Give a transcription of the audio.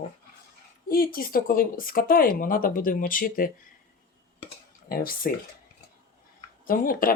І тісто, коли скатаємо, треба буде вмочити в сир. Тому треба.